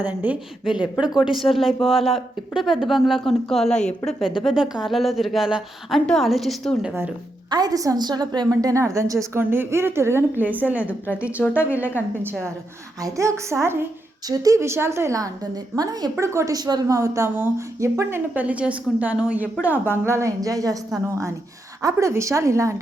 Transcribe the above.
కాదండి. వీళ్ళు ఎప్పుడు కోటీశ్వరులు అయిపోవాలా, ఎప్పుడు పెద్ద బంగ్లా కొనుక్కోవాలా, ఎప్పుడు పెద్ద పెద్ద కార్లలో తిరగాల అంటూ ఆలోచిస్తూ ఉండేవారు. 5 సంవత్సరాల ప్రేమంటేనే అర్థం చేసుకోండి, వీరు తిరగని ప్లేసే లేదు, ప్రతి చోట వీళ్ళే కనిపించేవారు. అయితే ఒకసారి శృతి విశాల్తో ఇలా అంటుంది, మనం ఎప్పుడు కోటీశ్వరులం అవుతాము, ఎప్పుడు నిన్ను పెళ్లి చేసుకుంటాను, ఎప్పుడు ఆ బంగ్లాలో ఎంజాయ్ చేస్తాను అని. అప్పుడు విశాల్ ఇలా అంటాడు.